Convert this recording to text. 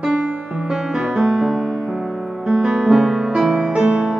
(no speech)